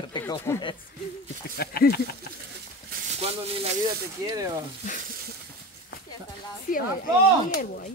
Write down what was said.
Cuando ni la vida te quiere, va. Sí, ahí.